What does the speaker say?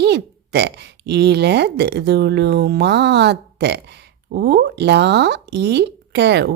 இத்த இலது துலுமாத்த உ லா இ க.